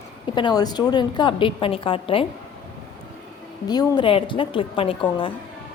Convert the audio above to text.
இப்போ நான் ஒரு ஸ்டூடெண்ட்க்கு அப்டேட் பண்ணி காட்டுறேன். வியூங்கிற இடத்துல கிளிக் பண்ணிக்கோங்க.